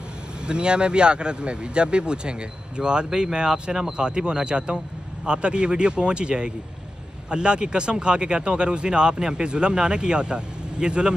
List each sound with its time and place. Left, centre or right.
0.5 s speech: right